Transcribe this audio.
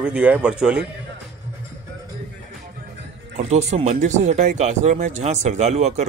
भी दिया है वर्चुअली। और दोस्तों मंदिर से सटा एक आश्रम है जहां श्रद्धालु आकर